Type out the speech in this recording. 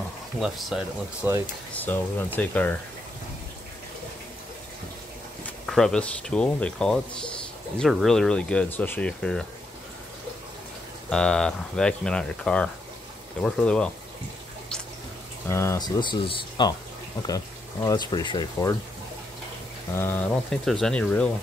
Left side it looks like. So we're gonna take our crevice tool, they call it. These are really, really good, especially if you're vacuuming out your car. They work really well. So this is, oh, okay. Oh, that's pretty straightforward. I don't think there's any real